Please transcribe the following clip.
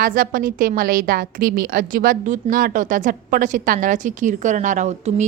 आज आपण इथे मलाईदार, क्रीमी, अजिबात दूध न आटवता झटपट अशी तांदळाची खीर करणार आहोत. तुम्ही.